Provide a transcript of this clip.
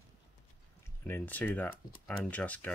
And into that, I'm just